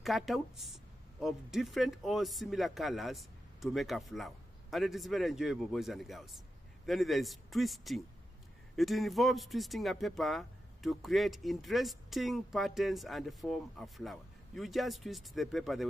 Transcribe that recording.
Cutouts of different or similar colors to make a flower. And it is very enjoyable, boys and girls. Then there is twisting. It involves twisting a paper to create interesting patterns and form a flower. You just twist the paper the